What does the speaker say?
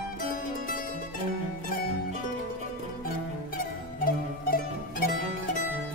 (no speech)